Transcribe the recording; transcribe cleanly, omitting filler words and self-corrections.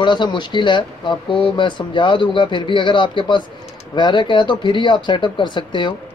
थोड़ा सा मुश्किल है, आपको मैं समझा दूंगा। फिर भी अगर आपके पास वैरक है तो फिर ही आप सेटअप कर सकते हो।